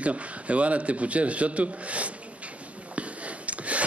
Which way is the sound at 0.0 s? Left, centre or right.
Right.